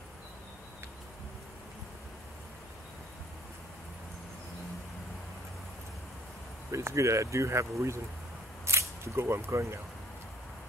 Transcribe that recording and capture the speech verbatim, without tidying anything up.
But it's good that I do have a reason to go where I'm going now.